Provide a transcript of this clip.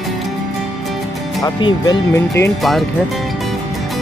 काफ़ी well maintained park है।